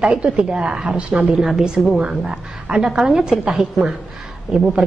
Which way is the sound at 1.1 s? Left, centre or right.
Centre.